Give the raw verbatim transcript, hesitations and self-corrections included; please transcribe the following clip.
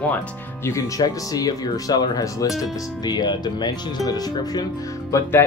Want. You can check to see if your seller has listed the, the uh, dimensions in the description, but that